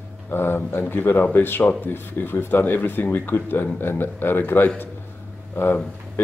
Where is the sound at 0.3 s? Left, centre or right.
Left.